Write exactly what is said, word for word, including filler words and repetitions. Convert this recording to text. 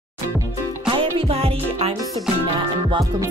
Hi everybody, I'm Sabrina and welcome.